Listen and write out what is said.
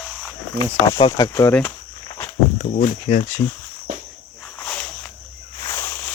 এখানে সাপ ফাপ থাকতে পারে, তবুও দেখে যাচ্ছি।